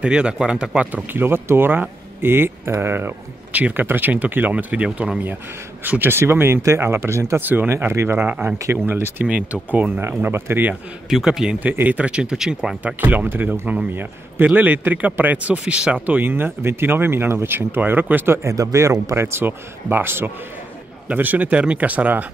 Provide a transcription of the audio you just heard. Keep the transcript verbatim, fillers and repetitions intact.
Batteria da quarantaquattro chilowattora e eh, circa trecento chilometri di autonomia. Successivamente alla presentazione arriverà anche un allestimento con una batteria più capiente e trecentocinquanta chilometri di autonomia. Per l'elettrica prezzo fissato in ventinovemilanovecento euro, e questo è davvero un prezzo basso. La versione termica sarà